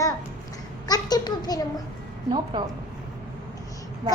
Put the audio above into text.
Kathi పంపినమ్మా. No problem.